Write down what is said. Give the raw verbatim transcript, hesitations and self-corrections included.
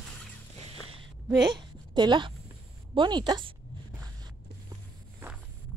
¿Ve? Telas bonitas.